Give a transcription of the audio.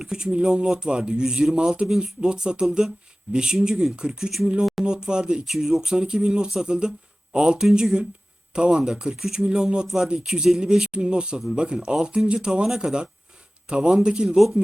43 milyon lot vardı. 126 bin lot satıldı. 5. gün 43 milyon lot vardı. 292 bin lot satıldı. 6. gün tavanda 43 milyon lot vardı. 255 bin lot satıldı. Bakın 6. tavana kadar tavandaki lot